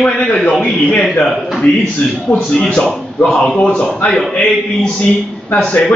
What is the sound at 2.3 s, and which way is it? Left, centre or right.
Speech, centre.